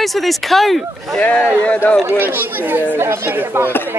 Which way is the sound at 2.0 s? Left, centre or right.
Right.